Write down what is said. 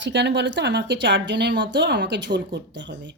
কেন বলো তো, আমাকে চারজনের মতো আমাকে ঝোল করতে হবে।